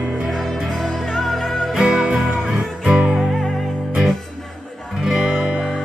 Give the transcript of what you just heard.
No, no, never again.